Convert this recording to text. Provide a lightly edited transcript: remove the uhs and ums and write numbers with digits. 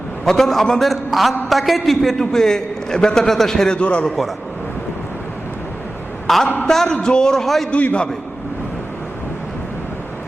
অর্থাৎ আমাদের আত্মাকে টিপে টুপে ব্যথা ট্যাথা সেরে জোরালো করা। আত্মার জোর হয় দুই ভাবে।